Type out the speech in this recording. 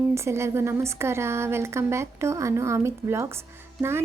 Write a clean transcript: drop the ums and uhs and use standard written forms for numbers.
Friends, ಎಲ್ಲರಿಗೂ ನಮಸ್ಕಾರ. Welcome back to Anu Amit vlogs. ನಾನು.